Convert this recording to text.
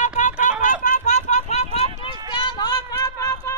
Opp, opp, opp, opp, opp, opp, opp, opp, opp, Christian! Opp, opp, opp, opp!